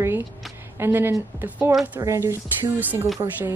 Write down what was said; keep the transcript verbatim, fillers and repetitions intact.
Three, and then in the fourth we're gonna do two single crochet.